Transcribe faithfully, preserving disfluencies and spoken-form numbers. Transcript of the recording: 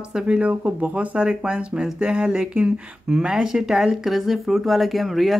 सभी लोगों को बहुत सारे कॉइन्स मिलते हैं, लेकिन मैं style crazy fruit वाला गेम रियल।